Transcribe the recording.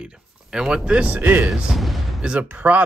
And what this is, is a product.